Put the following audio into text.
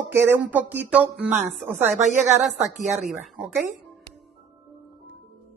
Quede un poquito más, o sea, va a llegar hasta aquí arriba, ¿ok?